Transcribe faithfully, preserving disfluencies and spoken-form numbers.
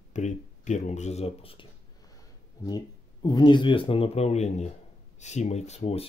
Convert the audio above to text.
При первом же запуске. Не, в неизвестном направлении Syma икс восемь.